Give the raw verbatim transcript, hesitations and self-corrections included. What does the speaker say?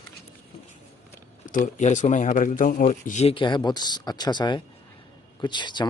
तो यार इसको मैं यहाँ पर रख देता हूँ। और ये क्या है, बहुत अच्छा सा है, कुछ चमक।